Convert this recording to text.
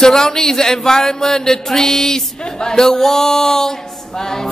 Surrounding is the environment, the trees, the wall.